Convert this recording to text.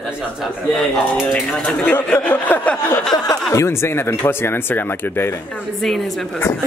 That's what I'm talking about. Yeah. You and Zayn have been posting on Instagram like you're dating. Zayn has been posting.